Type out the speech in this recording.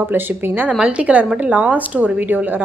Plus shipping தான். அந்த multi colour மட்டும் லாஸ்ட் ஒரு வீடியோவில்.